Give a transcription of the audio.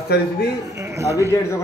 Service भी अभी 150।